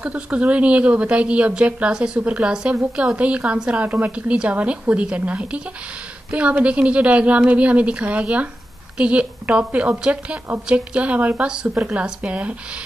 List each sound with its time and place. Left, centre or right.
0.0 s a woman's voice: centre